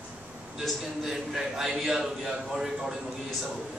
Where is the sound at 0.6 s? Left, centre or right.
Centre.